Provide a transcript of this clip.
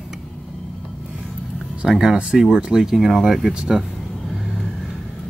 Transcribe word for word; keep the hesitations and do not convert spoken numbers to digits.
So I can kinda see where it's leaking and all that good stuff.